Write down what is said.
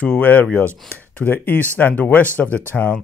Two areas, to the east and the west of the town.